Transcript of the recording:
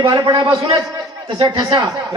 बालपणापासूनच तसा ठसा.